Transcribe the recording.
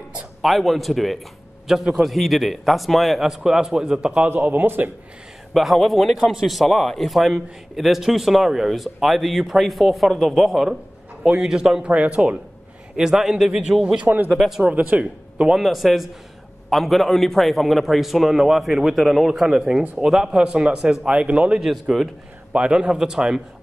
I want to do it just because he did it. That's what is the taqaza of a Muslim. But however, when it comes to salah, there's two scenarios. Either you pray for fard of dhuhr, or you just don't pray at all. Is that individual, which one is the better of the two? The one that says, I'm going to only pray if I'm going to pray sunnah, nawafil, witr, and all kind of things. Or that person that says, I acknowledge it's good, but I don't have the time.